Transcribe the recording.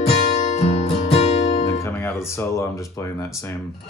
And then coming out of the solo, I'm just playing that same.